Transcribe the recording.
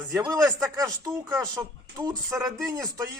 З'явилась така штука, що тут всередині стоїть.